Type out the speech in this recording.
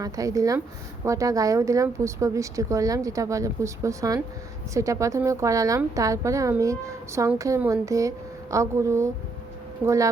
মাথায় দিলাম, গোটা গায়েও দিলাম, পুষ্পবৃষ্টি করলাম, যেটা বলে পুষ্পস্নান, সেটা প্রথমে করালাম। তারপরে আমি শঙ্খের মধ্যে অগুরু, গোলাপ।